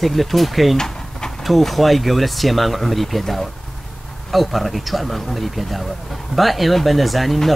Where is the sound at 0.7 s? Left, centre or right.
Centre.